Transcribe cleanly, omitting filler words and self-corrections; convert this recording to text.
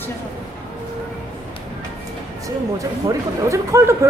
지금 뭐 어차피 버릴 것도 어차피 컬도 별로.